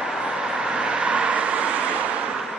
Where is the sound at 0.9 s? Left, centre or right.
Right.